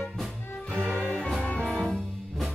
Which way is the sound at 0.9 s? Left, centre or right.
Left.